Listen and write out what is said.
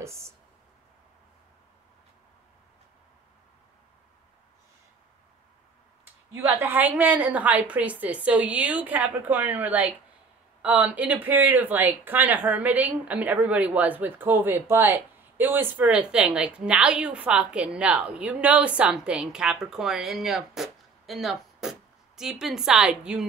You got the Hangman and the High Priestess. So you, Capricorn, were like, in a period of like kind of hermiting. I mean, everybody was with COVID, but it was for a thing. Like, now you fucking know. You know something, Capricorn, in the deep inside, you